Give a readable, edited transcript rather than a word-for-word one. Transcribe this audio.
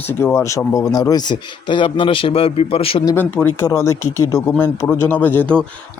হওয়ার সম্ভাবনা রয়েছে। তাই আপনারা সেভাবে প্রিপারেশন নেবেন। পরীক্ষার হলে কী কী ডকুমেন্ট প্রয়োজন হবে, যেহেতু